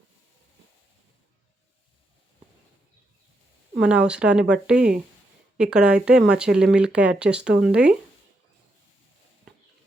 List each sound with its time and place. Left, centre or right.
3.8 s speech: centre